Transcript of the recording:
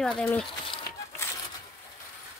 De mí.